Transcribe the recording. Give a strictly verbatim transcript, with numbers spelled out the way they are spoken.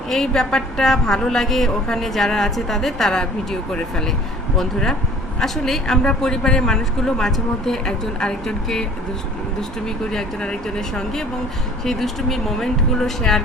এই ব্যাপারটা ভালো লাগে ওখানে যারা আছে তাদের, তারা ভিডিও করে ফেলে। বন্ধুরা, আসলে আমরা পরিবারের মানুষগুলো মাঝে মধ্যে একজন আরেকজনকে দুষ্টুমি করি একজন আরেকজনের সঙ্গে, এবং সেই দুষ্টুমির মোমেন্টগুলো শেয়ার।